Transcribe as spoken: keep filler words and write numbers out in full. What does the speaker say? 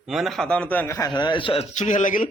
মানে খাওঁতা এনেকৈ খাই আছে, চুৰি লাগিল।